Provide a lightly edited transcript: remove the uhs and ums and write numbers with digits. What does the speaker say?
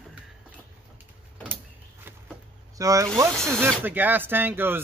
So it looks as if the gas tank goes